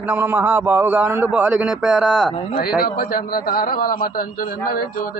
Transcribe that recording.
మహాబావుగా నుండి బాలిగిని పేర. చంద్ర తార బలమటంచు విన్నవించు.